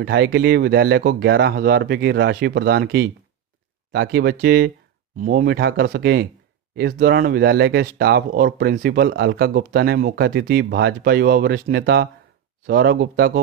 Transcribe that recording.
मिठाई के लिए विद्यालय को 11,000 रुपये की राशि प्रदान की ताकि बच्चे मुंह मीठा कर सकें। इस दौरान विद्यालय के स्टाफ और प्रिंसिपल अलका गुप्ता ने मुख्य अतिथि भाजपा युवा वरिष्ठ नेता सौरभ गुप्ता को।